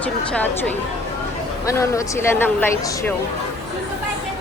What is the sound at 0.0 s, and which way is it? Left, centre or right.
A woman's voice, centre.